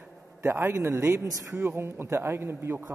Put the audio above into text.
der eigenen Lebensführung und der eigenen Biografie.